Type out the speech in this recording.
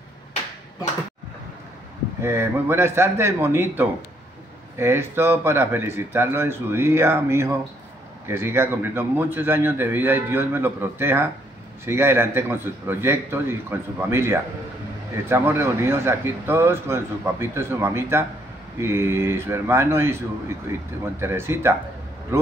Muy buenas tardes, monito. Esto para felicitarlo en su día, mijo, que siga cumpliendo muchos años de vida y Dios me lo proteja. Siga adelante con sus proyectos y con su familia. Estamos reunidos aquí todos con su papito y su mamita y su hermano y con Teresita.